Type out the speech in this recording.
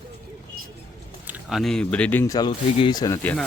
આની બ્રીડિંગ ચાલુ થઈ ગઈ છે ને અત્યારે?